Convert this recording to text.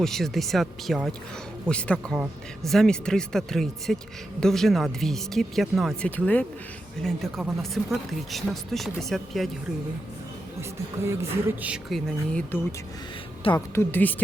165, ось така, замість 330, довжина 215 лет. Глянь, така вона симпатична, 165 гривень. Ось така, як зірочки на ній йдуть. Так, тут 200.